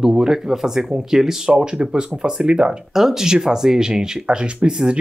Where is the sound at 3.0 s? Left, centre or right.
Centre.